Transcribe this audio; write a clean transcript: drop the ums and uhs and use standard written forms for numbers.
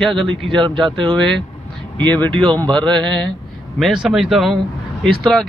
गली की तरफ जाते हुए ये वीडियो हम भर रहे हैं। मैं समझता हूँ इस तरह।